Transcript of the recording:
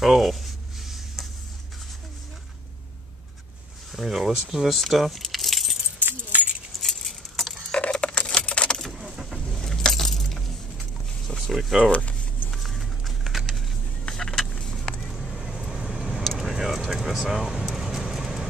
Oh. You ready to listen to this stuff? That's the week over. We gotta take this out.